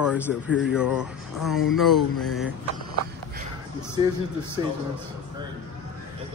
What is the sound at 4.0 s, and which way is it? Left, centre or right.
Speech, centre.